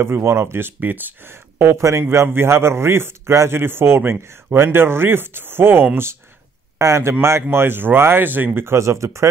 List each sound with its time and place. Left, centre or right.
0.0 s a man's voice: right
0.7 s speech: right
1.3 s speech: right
1.8 s a man's voice: right
2.2 s a man's voice: right
6.8 s a man's voice: right
7.5 s speech: right
8.5 s speech: right